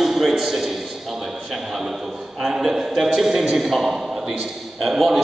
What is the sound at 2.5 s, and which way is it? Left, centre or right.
Speech, centre.